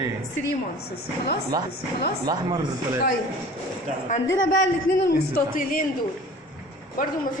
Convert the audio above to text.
3 months. خلاص خلاص. الأحمر 3. طيب عندنا بقى الاثنين المستطيلين دول برضو ما.